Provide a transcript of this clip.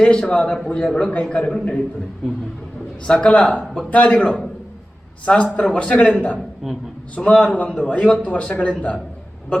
ವಿಶೇಷವಾದ ಪೂಜೆಗಳು, ಕೈಂಕರ್ಯಗಳು ನಡೆಯುತ್ತದೆ. ಸಕಲ ಭಕ್ತಾದಿಗಳು ಸಹಸ್ರ ವರ್ಷಗಳಿಂದ, ಸುಮಾರು ಒಂದು 50 ವರ್ಷಗಳಿಂದ.